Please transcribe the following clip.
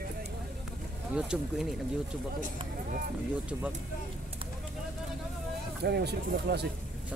YouTube ko ini, nag-YouTube ako. Nag-YouTube ako. Yan yung cellphone na klase.